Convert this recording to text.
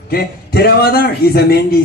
Okay, Theravada is a mainly.